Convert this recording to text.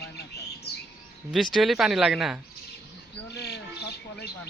বৃষ্টি হলেই পানি লাগে না? বৃষ্টি হলে সব কলেই পানি।